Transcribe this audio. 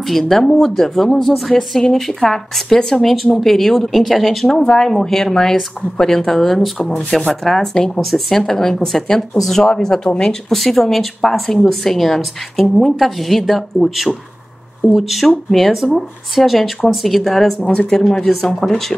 Vida muda, vamos nos ressignificar, especialmente num período em que a gente não vai morrer mais com 40 anos, como há um tempo atrás, nem com 60, nem com 70. Os jovens atualmente possivelmente passem dos 100 anos. Tem muita vida útil. Útil mesmo se a gente conseguir dar as mãos e ter uma visão coletiva.